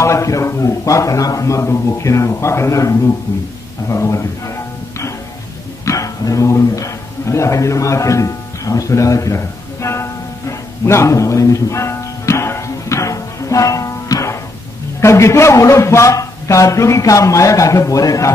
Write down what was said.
Ala kira ko k'a kana kuma dɔ bɔ kɛnɛ ma, k'a kana gundo koyi. Alifa Abubakar ale bɛ wolo ale y'a ka ɲɛnamaya kɛ de, a bɛ sɔli Ala kira kan. Naamu. Wale misu ka gitɔrɔ wolo fa k'a dogi k'a maaya k'a kɛ bɔrɛ k'a.